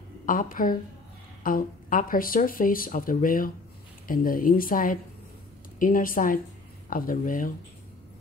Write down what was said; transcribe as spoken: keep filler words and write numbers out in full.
Upper, uh, upper surface of the rail and the inside, inner side of the rail.